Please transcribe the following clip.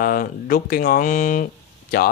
Rút cái ngón trỏ.